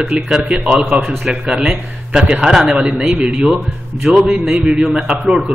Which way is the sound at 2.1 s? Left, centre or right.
Centre.